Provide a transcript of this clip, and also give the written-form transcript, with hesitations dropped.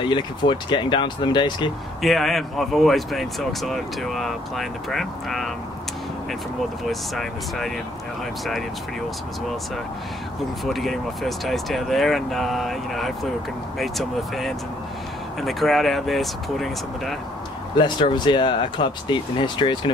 Are you looking forward to getting down to the Madejski? Yeah, I am. I've always been so excited to play in the Prem. And from what the boys are saying, the stadium, our home stadium, is pretty awesome as well. So looking forward to getting my first taste out there, and you know, hopefully we can meet some of the fans and the crowd out there supporting us on the day. Leicester, obviously a club steeped in history. It's going to